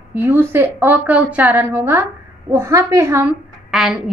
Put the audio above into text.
You से अ का उच्चारण होगा, वहाँ पे हम एन।